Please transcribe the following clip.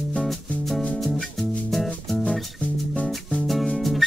(no speech)